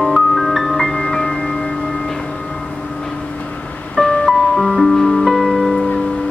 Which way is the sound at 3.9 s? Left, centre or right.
Centre.